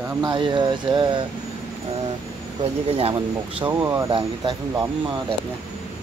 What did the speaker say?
Hôm nay sẽ quen với cả nhà mình một số đàn guitar phím lõm đẹp nha.